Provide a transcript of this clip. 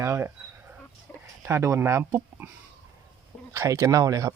แล้วเนี่ย ถ้าโดนน้ำปุ๊บ ไข่จะเน่าเลยครับ